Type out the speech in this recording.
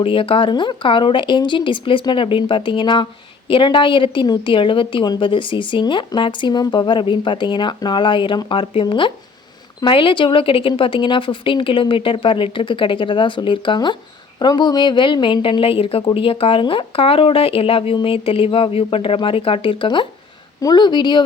கூடிய காருங்க. காரோட engine displacement அப்படின்னு பார்த்தீங்கன்னா 2179 சிசிங்க. மேக்ஸிமம் பவர் அப்படின்னு பார்த்தீங்கன்னா 4000 ஆர்பிஎம்ங்க. மைலேஜ் எவ்வளோ கிடைக்குன்னு பார்த்தீங்கன்னா 15 கிலோமீட்டர் பர் லிட்டருக்கு கிடைக்கிறதா சொல்லியிருக்காங்க. ரொம்பவுமே வெல் மெயின்டெனில் இருக்கக்கூடிய காருங்க. காரோட எல்லா வியூமே தெளிவாக வியூ பண்ணுற மாதிரி காட்டியிருக்காங்க. முழு வீடியோ.